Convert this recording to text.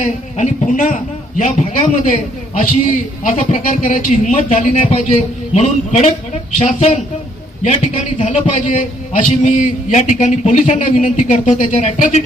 आणि पुन्हा या भागामध्ये असा प्रकार करायची हिंमत झाली नाही पाहिजे, म्हणून कडक शासन या ठिकाणी झालं पाहिजे, अशी मी या ठिकाणी पोलिसांना विनंती करतो. त्याच्यावर ॲट्रॉसिटी.